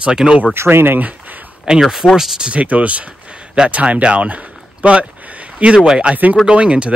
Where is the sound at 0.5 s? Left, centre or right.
Right.